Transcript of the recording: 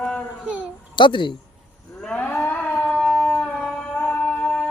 তাড়াতাড়ি।